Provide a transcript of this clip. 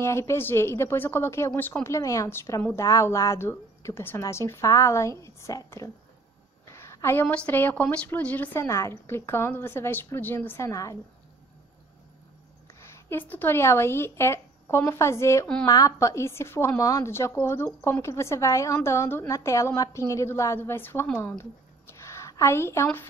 RPG. E depois eu coloquei alguns complementos para mudar o lado que o personagem fala, etc. Aí eu mostrei como explodir o cenário. Clicando, você vai explodindo o cenário. Esse tutorial aí é como fazer um mapa e se formando de acordo com como que você vai andando na tela, o mapinha ali do lado vai se formando. Aí é um